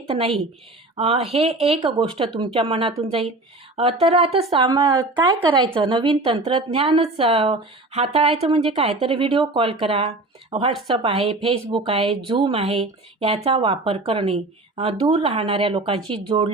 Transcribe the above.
नाही. हे एक गोष्ट तुमच्या मनातून जाईल. तर आता काय करायचं? नवीन तंत्रज्ञानच हाताळायचं म्हणजे काय, तर व्हिडिओ कॉल करा, व्हॉट्सअप आहे, फेसबुक आहे, झूम आहे, याचा वापर करणे, दूर राहणाऱ्या लोकांशी जोड.